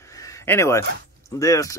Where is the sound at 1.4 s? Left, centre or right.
Centre.